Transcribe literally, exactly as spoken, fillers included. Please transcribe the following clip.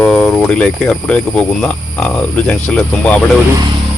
റോഡിലേക്ക്, എയർപോർട്ടിലേക്ക് പോകുന്ന ആ ഒരു ജംഗ്ഷനിലെത്തുമ്പോൾ അവിടെ ഒരു